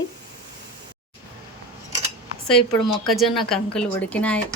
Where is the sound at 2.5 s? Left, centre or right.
Centre.